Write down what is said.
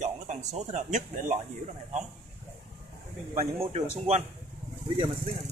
Chọn cái tần số thích hợp nhất để loại nhiễu trong hệ thống và những môi trường xung quanh. Bây giờ mình sẽ tiến hành.